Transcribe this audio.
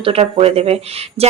জুতোটা পরে দেবে।